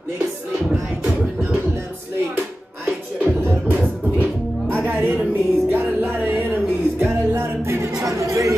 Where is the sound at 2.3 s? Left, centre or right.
Right.